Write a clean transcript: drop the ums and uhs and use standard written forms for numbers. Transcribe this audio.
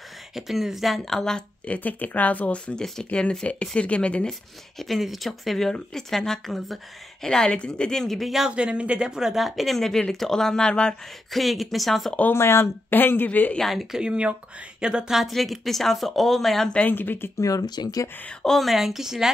Hepinizden Allah tek tek razı olsun. Desteklerinizi esirgemediniz. Hepinizi çok seviyorum. Lütfen hakkınızı helal edin. Dediğim gibi yaz döneminde de burada benimle birlikte olanlar var. Köye gitme şansı olmayan ben gibi, yani köyüm yok ya da tatile gitme şansı olmayan ben gibi gitmiyorum çünkü. Olmayan kişiler.